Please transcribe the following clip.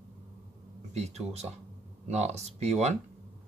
P2 صح، ناقص P1.